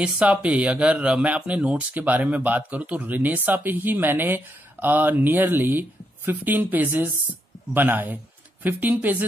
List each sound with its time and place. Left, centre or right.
0.0 s speech: centre